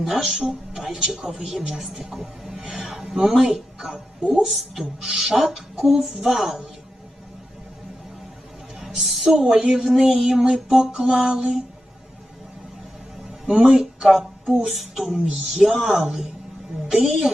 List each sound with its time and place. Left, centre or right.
0.0 s a man's voice: centre
4.4 s a man's voice: centre
8.8 s a sound: centre
9.3 s a man's voice: centre
13.6 s a man's voice: centre
14.0 s a sound: centre
14.7 s a man's voice: centre